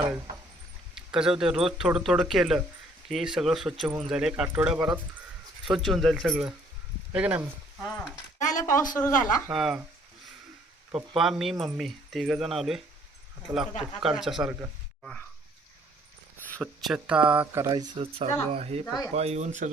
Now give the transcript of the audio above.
कसं होतं, रोज थोडं थोडं केलं की सगळं स्वच्छ होऊन जाईल. एक आठवड्याभरात स्वच्छ होऊन जाईल सगळं, आहे का नाही? हा, झाला, पाऊस सुरू झाला. हां, पप्पा, मी, मम्मी तिघं जण आलोय. आता लागतो कालच्यासारखं. स्वच्छता करायचं चालू आहे. पप्पा येऊन सगळं.